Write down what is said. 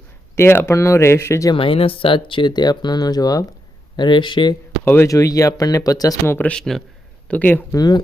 તે આપણનો રહેશે જે -7 છે તે આપણનો જવાબ રહેશે. હવે જોઈએ આપણને 50મો પ્રશ્ન. તો કે હું